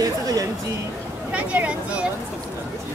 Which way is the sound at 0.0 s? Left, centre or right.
Right.